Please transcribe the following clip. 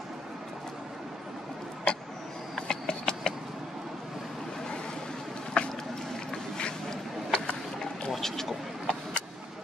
Oh, cukup.